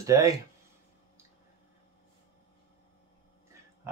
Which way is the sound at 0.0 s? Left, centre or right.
Centre.